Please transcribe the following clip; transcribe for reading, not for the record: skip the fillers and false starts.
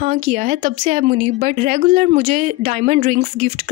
हाँ किया है तब से है मुनीब बट रेगुलर मुझे diamond rings gift.